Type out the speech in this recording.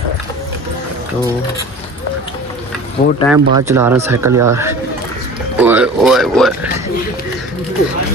तो बहुत टाइम बाद चला रहा साइकिल यार। ओए ओए ओए।